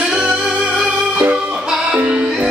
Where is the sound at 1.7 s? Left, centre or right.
Centre.